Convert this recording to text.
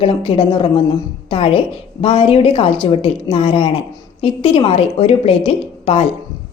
കിടന്നുറങ്ങുന്നു. താഴെ ഭാര്യയുടെ കാൽച്ചുവട്ടിൽ നാരായണൻ. ഇത്തിരി മാറി ഒരു പ്ലേറ്റിൽ പാൽ.